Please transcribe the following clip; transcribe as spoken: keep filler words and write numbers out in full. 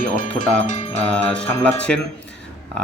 অর্থটা সামলাচ্ছেন।